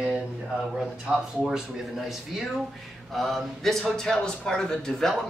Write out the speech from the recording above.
And we're on the top floor, so we have a nice view. This hotel is part of a development.